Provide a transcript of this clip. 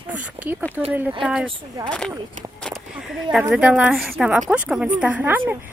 Пушки, которые летают. Так, задала там окошко в Инстаграме.